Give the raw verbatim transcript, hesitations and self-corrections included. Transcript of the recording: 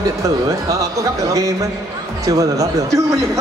Điện tử ấy. Ờ, có gấp được không? Game ấy, chưa bao giờ gấp được. Chưa bao giờ.